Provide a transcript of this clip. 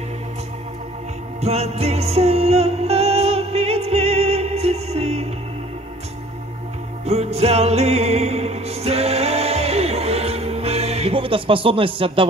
But this love is clear to see. But darling, stay with me. Любовь — это способность отдавать.